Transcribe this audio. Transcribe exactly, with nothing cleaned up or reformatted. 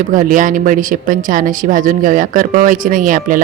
घालूया आणि बडीशेप पण छान अशी भाजून घेऊया, करपवायची नाही आहे आपल्याला.